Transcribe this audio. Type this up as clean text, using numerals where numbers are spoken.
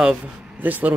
Of this little